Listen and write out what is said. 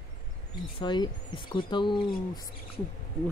E só escuta o